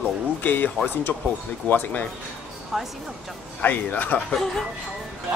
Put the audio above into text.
老記海鮮粥鋪，你估下食咩？海鮮同粥。係啦。